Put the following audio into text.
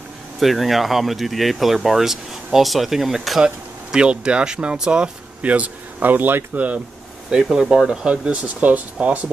Figuring out how I'm going to do the A-pillar bars. Also, I think I'm going to cut the old dash mounts off because I would like the A-pillar bar to hug this as close as possible.